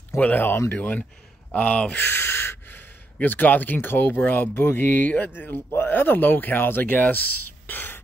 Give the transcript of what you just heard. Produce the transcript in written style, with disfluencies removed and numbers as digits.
What the hell I'm doing. I guess Gothic King Cobra, Boogie, other locales, I guess.